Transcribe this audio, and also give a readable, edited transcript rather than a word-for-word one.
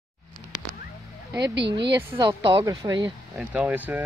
É, Binho, e esses autógrafos aí? Então, esse